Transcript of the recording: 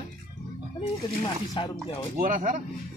अलिकति माथि सारौँ क्या हो। गोरा छ र।